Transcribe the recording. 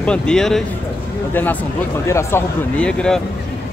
Bandeiras, bandeira Nação Doce, bandeira só rubro-negra.